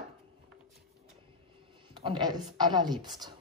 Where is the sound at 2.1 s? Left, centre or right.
Centre.